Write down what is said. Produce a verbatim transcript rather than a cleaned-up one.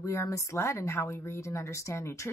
We are misled in how we read and understand nutrition.